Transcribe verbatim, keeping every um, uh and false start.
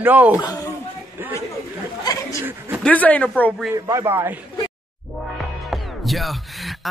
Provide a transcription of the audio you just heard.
No. This ain't appropriate. Bye-bye. Yo.